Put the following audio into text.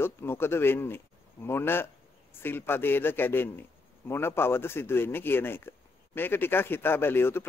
මොකද වෙන්නේ? මොන සිල්පදේද කැඩෙන්නේ? මොන පවද සිදු වෙන්නේ කියන එක. මේක ටිකක් හිතා බැලිය යුතු.